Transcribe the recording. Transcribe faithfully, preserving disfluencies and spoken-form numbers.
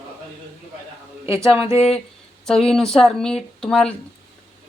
याच्यामध्ये चवीनुसार मीठ तुम्हाला.